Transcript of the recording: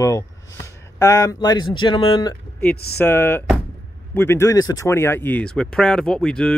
Well. Ladies and gentlemen, it's we've been doing this for 28 years. We're proud of what we do.